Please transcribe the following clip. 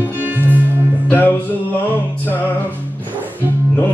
But that was a long time. No.